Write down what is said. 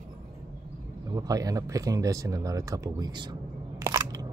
And we'll probably end up picking this in another couple weeks.